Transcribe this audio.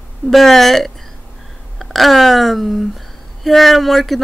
But here I'm working